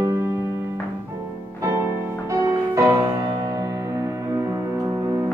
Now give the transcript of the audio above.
(no speech)